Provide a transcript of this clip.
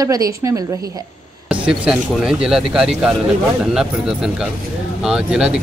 प्रदेश में मिल रही है। शिव सैनिकों ने जिलाधिकारी कार्यालय पर धरना प्रदर्शन कर जिलाधिकारी।